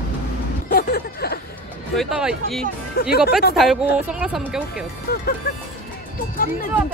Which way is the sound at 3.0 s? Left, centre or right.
Left.